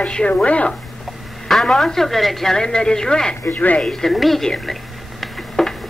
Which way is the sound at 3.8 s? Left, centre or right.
Centre.